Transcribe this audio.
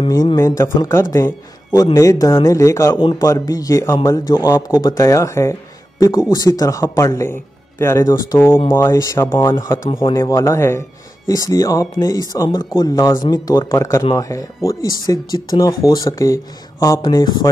ज़मीन में दफन कर दें और नए दाने लेकर उन पर भी ये अमल जो आपको बताया है बिल्कुल उसी तरह पढ़ लें। प्यारे दोस्तों, माह शाबान ख़त्म होने वाला है, इसलिए आपने इस अमल को लाजमी तौर पर करना है और इससे जितना हो सके आपने।